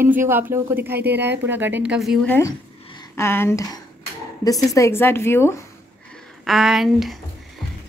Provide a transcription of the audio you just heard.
View आप लोगों को दिखाई दे रहा है, पूरा गार्डन का व्यू है and this is the exact view. And.